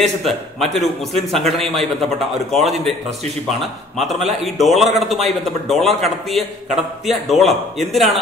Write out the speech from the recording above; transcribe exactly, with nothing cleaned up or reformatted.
വിദേശത്ത് മറ്റൊരു മുസ്ലിം സംഘടനയുമായി ബന്ധപ്പെട്ട ഒരു കോളേജിന്റെ ട്രസ്റ്റിഷിപ്പാണ്. മാത്രമല്ല, ഈ ഡോളർ കടത്തുമായി ബന്ധപ്പെട്ട് ഡോളർ കടത്തിയ കടത്തിയ ഡോളർ എന്തിനാണ്?